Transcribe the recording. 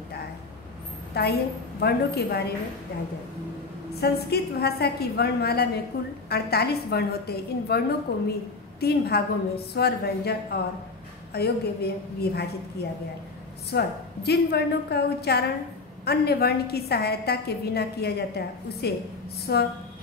है। तो आइए वर्णों के बारे में जान जाए। संस्कृत भाषा की वर्णमाला में कुल 48 वर्ण होते हैं। इन वर्णों को भी तीन भागों में स्वर, व्यंजन और अयोग्य में विभाजित किया गया है। स्वर, जिन वर्णों का उच्चारण अन्य वर्ण की सहायता के बिना किया जाता है उसे स्वर।